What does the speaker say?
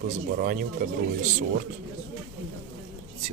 Баранівка, другий сорт.